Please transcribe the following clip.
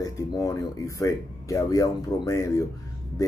Testimonio y fe que había un promedio de